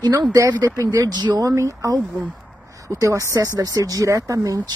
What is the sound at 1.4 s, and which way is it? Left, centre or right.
Speech, right.